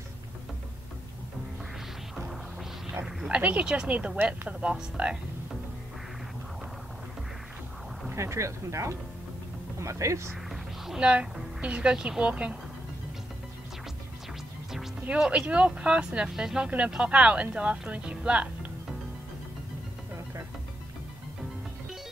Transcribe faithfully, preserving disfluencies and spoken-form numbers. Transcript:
I think you just need the whip for the boss, though. Can I tree it come down? On my face? No, you just gotta keep walking. If you if you walk fast enough, it's not gonna pop out until after once you've left. Okay.